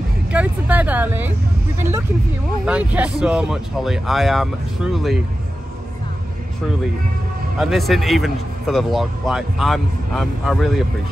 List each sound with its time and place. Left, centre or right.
0.3 s speech: centre
7.5 s speech: centre